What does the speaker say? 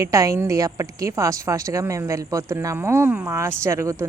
అయింది అప్పటికి. ఫాస్ట్ ఫాస్ట్గా మేము వెళ్ళిపోతున్నాము. మాస్ జరుగుతుంది.